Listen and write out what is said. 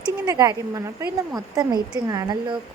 വെയിറ്റിങ്ങിന്റെ കാര്യം പറഞ്ഞപ്പോൾ ഇന്ന് മൊത്തം വെയിറ്റിംഗ് ആണല്ലോ.